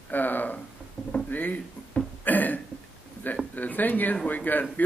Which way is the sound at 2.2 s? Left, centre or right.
Left.